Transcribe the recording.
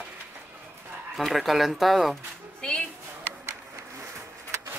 ¿Han recalentado? Sí.